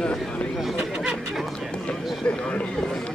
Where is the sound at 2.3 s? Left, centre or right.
Left.